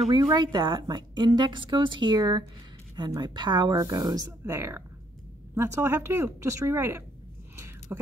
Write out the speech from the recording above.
Rewrite that. My index goes here and my power goes there. That's all I have to do, just rewrite it.